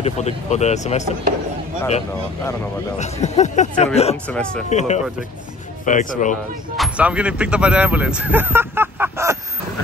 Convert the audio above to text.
For the semester? I don't know. I don't know about that one. It's gonna be a long semester full of projects. Facts, bro. So I'm getting picked up by the ambulance.